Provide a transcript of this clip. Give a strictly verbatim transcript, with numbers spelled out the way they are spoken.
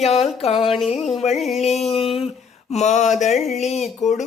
காணில் வள்ளி மாதள்ளி கொடு.